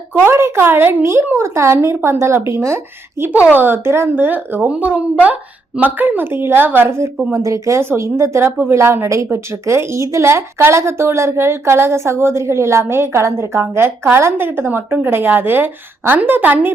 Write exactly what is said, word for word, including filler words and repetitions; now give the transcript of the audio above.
கோடைக்கால நீர்மோர் தண்ணீர் பந்தல் அப்படின்னு இப்போ திறந்து ரொம்ப ரொம்ப மக்கள் மத்தியில வரவேற்பு வந்திருக்கு. ஸோ இந்த திறப்பு விழா நடைபெற்றிருக்கு. இதுல கழக தோழர்கள், கழக சகோதரிகள் எல்லாமே கலந்திருக்காங்க. கலந்துகிட்டது மட்டும் கிடையாது, அந்த தண்ணீர்.